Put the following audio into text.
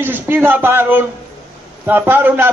Ποιοι θα πάρουν; Θα πάρουν.